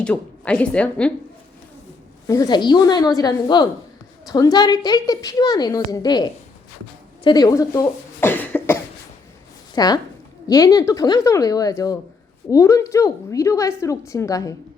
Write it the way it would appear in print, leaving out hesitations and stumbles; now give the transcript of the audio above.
2조. 알겠어요? 응? 그래서 자, 이온화 에너지라는 건 전자를 뗄 때 필요한 에너지인데, 자, 근데 여기서 또 자, 얘는 또 경향성을 외워야죠. 오른쪽 위로 갈수록 증가해.